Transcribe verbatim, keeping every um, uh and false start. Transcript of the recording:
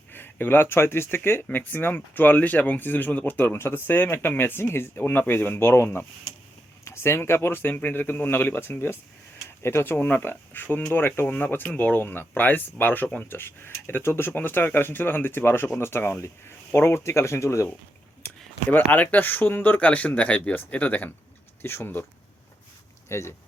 এগুলা ছয়ত্রিশ থেকে ম্যাক্সিমাম চুয়াল্লিশ এবং ছেচল্লিশ পর্যন্ত পড়তে পারবেন। সাথে সেম একটা ম্যাচিং ওড়না পেয়ে যাবেন, বড় ওড়না, সেম কাপড় সেম প্রিন্টের কিন্তু ওড়নাগুলি পাচ্ছেন ভিউয়ার্স। এটা হচ্ছে ওড়নাটা, সুন্দর একটা ওড়না পাচ্ছেন, বড় ওড়না। প্রাইস বারোশো পঞ্চাশ। এটা চোদ্দোশো পঞ্চাশ টাকার কালেকশন ছিল, এখন দিচ্ছি বারোশো পঞ্চাশ টাকা অনলি। পরবর্তী কালেকশন চলে যাবো। এবার আরেকটা সুন্দর কালেকশন দেখাই ভিউয়ার্স। এটা দেখেন কি সুন্দর, এই যে।